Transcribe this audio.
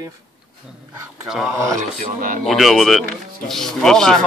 Oh, God. We'll go with it. Let's just.